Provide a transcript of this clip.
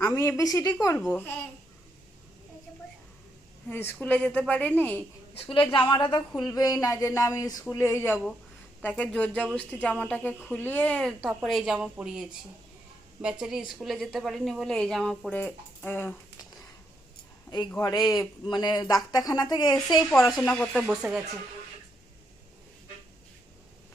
আমি এবিসিডি করব। হ্যাঁ। স্কুলে যেতে পারিনি, স্কুলের জামাটা তো খুলবেই না, যে না আমি স্কুলেই যাব। তাকে জোর জবরদস্তি জামাটাকে খুলিয়ে তারপরে এই জামা পরিয়েছি। বেচারি স্কুলে যেতে পারিনি বলে এই জামা পরে এই ঘরে, মানে ডাক্তারখানা থেকে এসেই পড়াশোনা করতে বসে গেছে।